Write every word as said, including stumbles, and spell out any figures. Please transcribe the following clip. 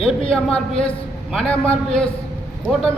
AP MRPS, మన ఎంఆర్పిఎస్ కూటమి.